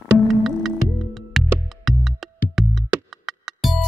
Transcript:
(no speech)